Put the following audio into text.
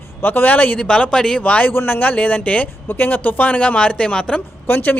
ఒకవేళ ఇది బలపడి వాయుగుండంగా లేదంటే ముఖ్యంగా తుఫానుగా మారితే మాత్రం కొంచెం.